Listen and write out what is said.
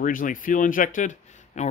Originally fuel injected, and we're